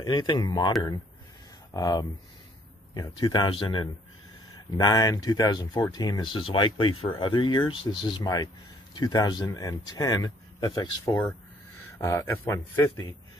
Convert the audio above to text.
Anything modern, you know, 2009, 2014, this is likely for other years. This is my 2010 FX4 F-150.